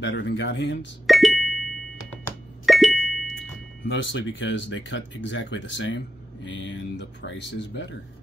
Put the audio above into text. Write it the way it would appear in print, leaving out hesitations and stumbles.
Better than GodHands. Mostly because they cut exactly the same and the price is better.